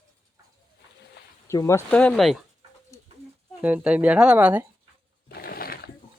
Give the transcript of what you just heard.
કેવું મસ્ત છે ને બાઈક? તમે બેઠા હતા માથે?